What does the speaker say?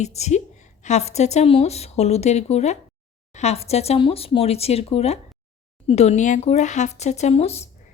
দিচ্ছি হাফ চা চামচ হলুদের গুঁড়া, হাফ চা চামচ মরিচের গুঁড়া, ধনিয়া গুঁড়া হাফ চা চামচ।